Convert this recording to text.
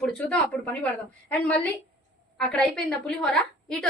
చూద్దాం, అప్పుడు పని పడదాం. అండ్ మళ్ళీ అక్కడ అయిపోయింది ఆ పులిహోర, ఇటు.